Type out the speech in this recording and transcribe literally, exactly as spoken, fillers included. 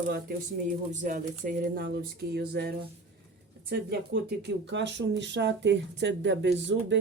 Ось ми його взяли, цей Реналовський озера. Це для котиків кашу мішати, це для беззубих.